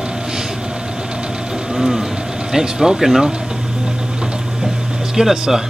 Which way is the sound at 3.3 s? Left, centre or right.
Right.